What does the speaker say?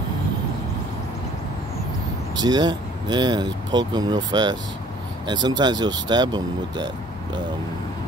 See that? Yeah, just poke him real fast. And sometimes he'll stab him with that.